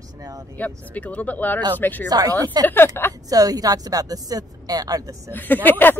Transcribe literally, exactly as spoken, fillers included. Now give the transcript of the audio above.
Personalities. Yep, speak a little bit louder, oh, just make sure you're sorry. balanced. So he talks about the Sith, and, or the Sith. No,